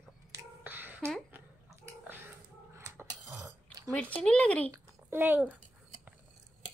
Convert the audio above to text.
मिर्ची नहीं लग रही? नहीं।